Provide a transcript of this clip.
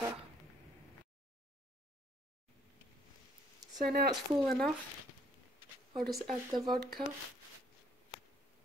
So now it's full enough. I'll just add the vodka.